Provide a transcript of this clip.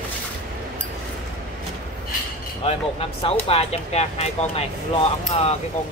Rồi 156 300k hai con này, lo ống cái con.